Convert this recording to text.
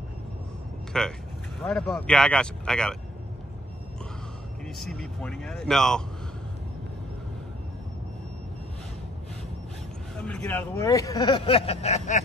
Okay. Right above. Yeah, I got it. I got it. Can you see me pointing at it? No. I'm gonna get out of the way.